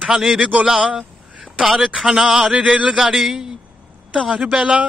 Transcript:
ধানের গোলা, কারখানার রেলগাড়ি, তার বেলা।